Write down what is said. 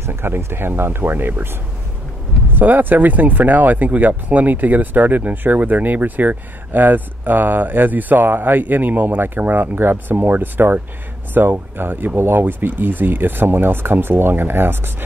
Cuttings to hand on to our neighbors. So that's everything for now. I think we got plenty to get us started and share with our neighbors here. As you saw, any moment I can run out and grab some more to start. So it will always be easy if someone else comes along and asks.